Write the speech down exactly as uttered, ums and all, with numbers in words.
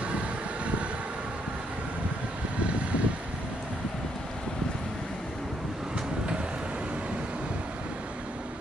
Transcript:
(no speech)